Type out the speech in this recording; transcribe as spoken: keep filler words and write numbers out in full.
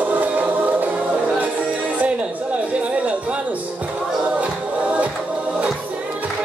Esa la quiero ver las manos.